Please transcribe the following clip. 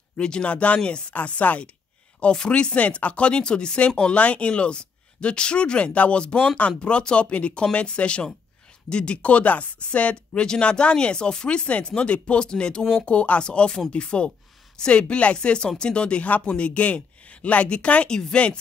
Regina Daniels aside. Of recent, according to the same online in-laws, the children that was born and brought up in the comment section, the decoders said Regina Daniels of recent no dey post Ned Nwoko as often before. Say e be like say something don dey happen again, like the kind event.